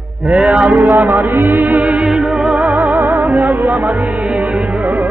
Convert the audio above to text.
E alla marina, e alla marina.